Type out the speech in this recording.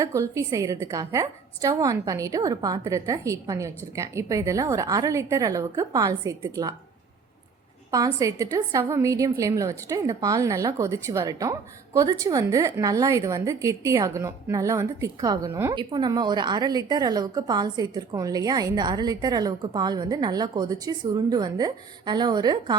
குல்ஃபி செய்கிறதுக்காக stove on பண்ணிவிட்டு ஒரு பாத்திரத்தை ஹீட் பண்ணி வச்சுருக்கேன். இப்போ இதில் ஒரு அரை லிட்டர் அளவுக்கு பால் சேர்த்துக்கலாம். பால் சேர்த்துட்டு ஸ்டவ்வை மீடியம் ஃப்ளேமில் வச்சுட்டு இந்த பால் நல்லா கொதிச்சு வரட்டும். கொதிச்சு வந்து நல்லா இது வந்து கெட்டி ஆகணும், நல்லா வந்து திக்காகணும். இப்போ நம்ம ஒரு அரை லிட்டர் அளவுக்கு பால் சேர்த்துருக்கோம் இல்லையா? இந்த அரை லிட்டர் அளவுக்கு பால் வந்து நல்லா கொதிச்சு சுருண்டு வந்து நல்லா ஒரு